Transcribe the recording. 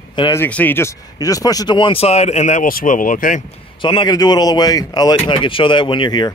And as you can see, you just push it to one side and that will swivel, okay? So I'm not going to do it all the way. I can show that when you're here.